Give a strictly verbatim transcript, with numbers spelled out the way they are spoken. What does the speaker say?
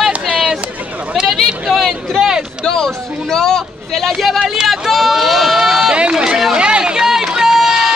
Jueces, veredicto en tres, dos, uno. Se la lleva Lia. ¡Gol!